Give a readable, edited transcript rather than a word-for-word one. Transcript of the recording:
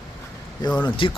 이거는.